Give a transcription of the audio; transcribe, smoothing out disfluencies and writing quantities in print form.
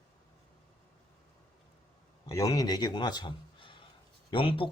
0이 4개구나 참. 영폭.